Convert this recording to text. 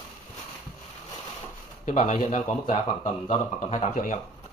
Phiên bản này hiện đang có mức giá khoảng tầm dao động khoảng tầm 28 triệu anh em.